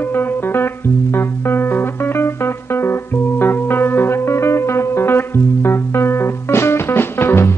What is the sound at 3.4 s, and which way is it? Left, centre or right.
Music, left.